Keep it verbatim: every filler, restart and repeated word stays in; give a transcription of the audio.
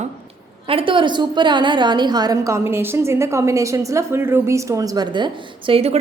அடுத்து ஒரு சூப்பரான ராணி ஹாரம் காம்பினேஷன்ஸ். இந்த காம்பினேஷன்ஸில் full Ruby stones வருது. ஸோ இது கூட.